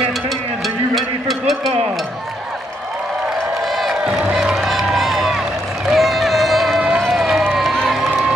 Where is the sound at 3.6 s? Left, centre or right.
Centre.